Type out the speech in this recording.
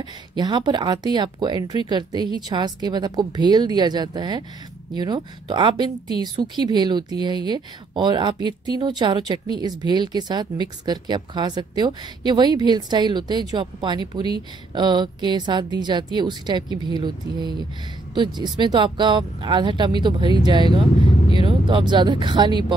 यहाँ पर आते ही आपको एंट्री करते ही छाछ के बाद आपको भेल दिया जाता है, तो आप इन सूखी भेल होती है ये, और आप ये तीनों चारों चटनी इस भेल के साथ मिक्स करके आप खा सकते हो। ये वही भेल स्टाइल होते हैं जो आपको पानी पूरी के साथ दी जाती है, उसी टाइप की भेल होती है ये। तो इसमें तो आपका आधा टमी तो भर ही जाएगा, तो आप ज़्यादा खा नहीं पाओ।